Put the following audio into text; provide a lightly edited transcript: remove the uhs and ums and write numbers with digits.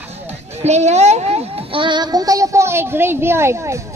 Player, kung kayo po ay graveyard.